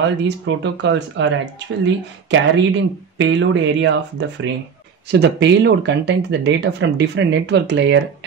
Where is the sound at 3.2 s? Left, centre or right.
Right.